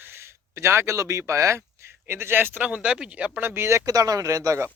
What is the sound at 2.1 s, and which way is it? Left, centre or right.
Speech, right.